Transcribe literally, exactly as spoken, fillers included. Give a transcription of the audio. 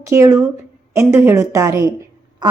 ಕೇಳು ಎಂದು ಹೇಳುತ್ತಾರೆ.